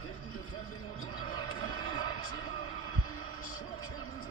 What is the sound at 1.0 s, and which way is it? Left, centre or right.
Music, centre.